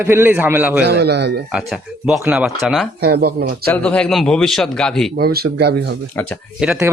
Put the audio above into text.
ফেললেই ঝামেলা হয়ে যায়। ঝামেলা হয়ে যায়। আচ্ছা, বকনা বাচ্চা না? হ্যাঁ, বকনা বাচ্চা। তাহলে তো ভাই একদম ভবিষ্যৎ গাভী। ভবিষ্যৎ গাভী হবে। আচ্ছা, এটা থেকে।